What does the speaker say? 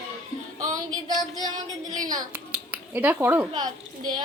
অঙ্কিতা, তুই আমাকে দিলি না। এটা করো। দে।